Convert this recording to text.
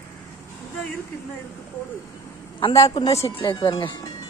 அந்த குண்டா சீட்டில் இருக்கு பாருங்க.